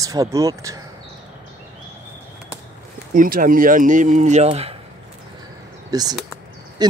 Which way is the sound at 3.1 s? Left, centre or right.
Right.